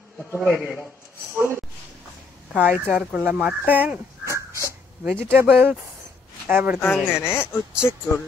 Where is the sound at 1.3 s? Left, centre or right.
Right.